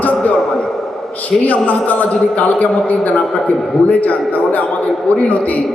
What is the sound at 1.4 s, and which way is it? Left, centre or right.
A man's voice, left.